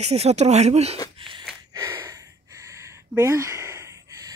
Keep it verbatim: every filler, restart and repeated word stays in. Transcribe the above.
Ese es otro árbol. Vean.